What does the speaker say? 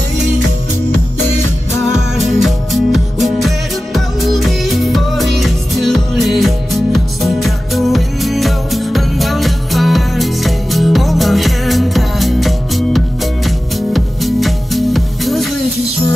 Little darling, we better go before it's too late. Sneak out the window, run down the fire escape. Hold my hand tight. 'Cause we're just